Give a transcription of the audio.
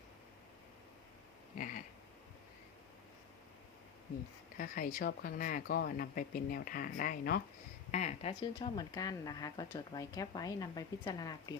นี่ถ้าใครชอบข้างหน้าก็นำไปเป็นแนวทางได้เนาะ ถ้าชื่นชอบเหมือนกันนะคะ ก็จดไว้แคปไว้นำไปพิจารณาเปรียบ